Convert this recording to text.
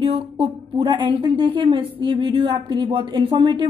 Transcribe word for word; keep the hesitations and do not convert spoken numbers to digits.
Video को पूरा and तक देखें। मैं ये वीडियो आपके लिए बहुत इन्फॉर्मेटिव।